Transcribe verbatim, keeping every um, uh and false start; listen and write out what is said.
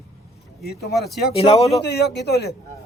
એ તો મારે ચેક એ લાવો તો. એક એ તો લે.